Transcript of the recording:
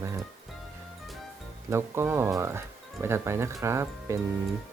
นะฮะ แล้วก็ ใบถัดไปนะครับเป็น